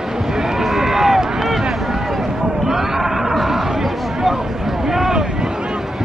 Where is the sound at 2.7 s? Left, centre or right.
Centre.